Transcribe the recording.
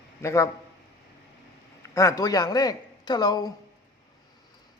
นะครับ ตัวอย่างแรกถ้าเรา